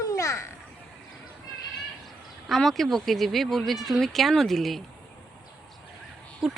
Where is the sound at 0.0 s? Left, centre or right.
Left.